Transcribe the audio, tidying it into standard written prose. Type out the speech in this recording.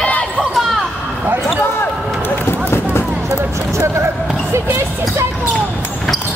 Kuba! 30 sekund!